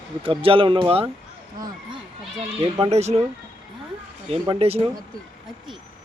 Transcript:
ఇప్పుడు కబ్జాలో ఉన్నావా? ఏం పంట వేసినావు? ఏం పంట వేసినావు? పత్తి.